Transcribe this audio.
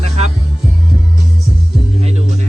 นะครับ ให้ดูนะ